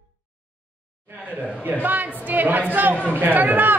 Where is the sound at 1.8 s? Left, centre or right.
Right.